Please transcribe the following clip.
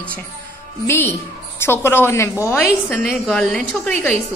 છે. બી, છોકરોને બોયઝ અને ગર્લને છોકરી કહીશું.